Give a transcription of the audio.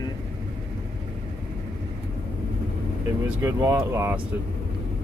It was good while it lasted.